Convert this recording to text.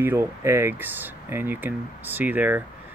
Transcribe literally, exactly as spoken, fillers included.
Beetle eggs, and you can see there.